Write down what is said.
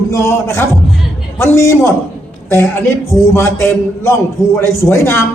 งอนะครับ มันมีหมด แต่อันนี้ภูมาเต็มร่องภูอะไรสวยงาม